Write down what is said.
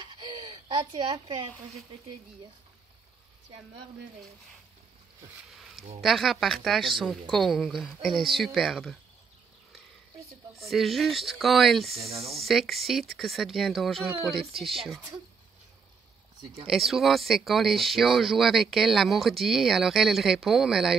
Ah, tu vas perdre, je peux te dire. Tu as mort de rire. Tara partage son Kong. Elle est superbe. C'est juste quand elle s'excite que ça devient dangereux pour les petits chiots. Et souvent, c'est quand les chiots jouent avec elle, la mordit, et alors elle, elle répond, mais elle a